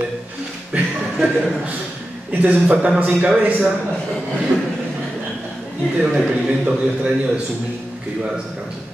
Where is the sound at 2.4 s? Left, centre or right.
Right.